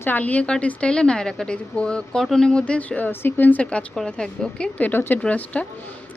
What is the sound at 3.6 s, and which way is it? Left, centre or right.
A woman's voice, centre.